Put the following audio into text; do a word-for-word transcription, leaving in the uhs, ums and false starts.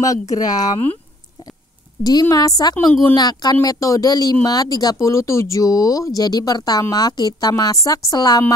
Gram. Dimasak menggunakan metode lima tiga puluh tujuh. Jadi pertama kita masak selama